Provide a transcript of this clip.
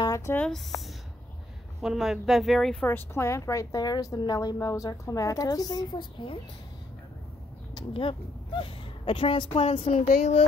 Clematis. One of the very first plant right there is the Nelly Moser clematis. Wait, that's your very first plant? Yep. I transplanted some daylilies.